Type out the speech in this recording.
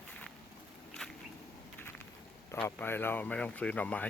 ต่อไปเราไม่ต้องซื้อหน่อไม้